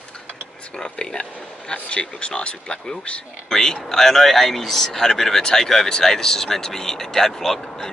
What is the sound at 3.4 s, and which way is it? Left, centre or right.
Speech, centre.